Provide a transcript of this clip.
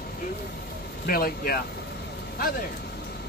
Billy, yeah. Hi there.